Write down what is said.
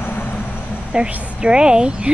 They're stray.